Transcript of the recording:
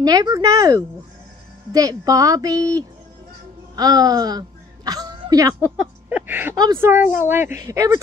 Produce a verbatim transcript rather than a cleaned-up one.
Never know that Bobby, uh, y'all, I'm sorry I won't laugh. Every